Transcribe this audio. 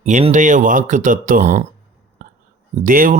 இன்றைய வாக்குத்தத்தம் தேவன்.